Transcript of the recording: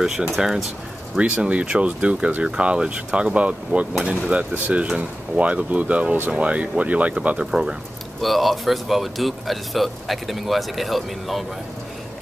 Christian. Terrance, recently you chose Duke as your college. Talk about what went into that decision, why the Blue Devils, and what you liked about their program. Well, first of all, with Duke, I just felt academic-wise it could help me in the long run.